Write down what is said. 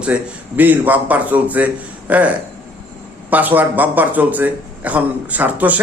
বীর বাম্পার চলছে, হ্যাঁ, পাসওয়ার্ড বাম্পার চলছে। এখন স্বার্থ।